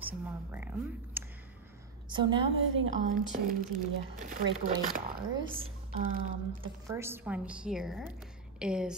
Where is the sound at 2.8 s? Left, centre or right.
Right.